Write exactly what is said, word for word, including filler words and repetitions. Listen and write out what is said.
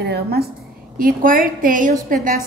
Gramas e cortei os pedaços.